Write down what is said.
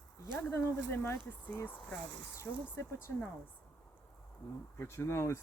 Як давно ви займаєтесь цією справою? З чого все починалося? Ну, починалось.